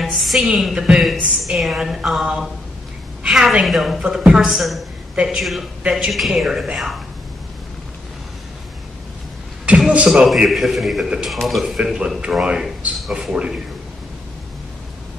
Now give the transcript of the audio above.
Seeing the boots and having them for the person that you cared about. Tell us about the epiphany that the Tom of Finland drawings afforded you.